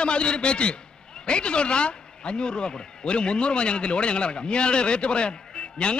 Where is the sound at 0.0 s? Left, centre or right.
Left.